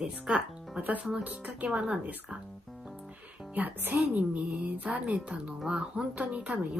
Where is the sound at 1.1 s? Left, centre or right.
Right.